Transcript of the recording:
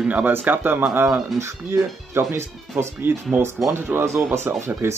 Aber es gab da mal ein Spiel, ich glaube Need for Speed Most Wanted oder so, was sie auf der PS